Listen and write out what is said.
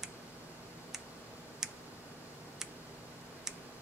(no speech)